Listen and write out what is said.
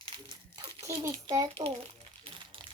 탑 TV 세도.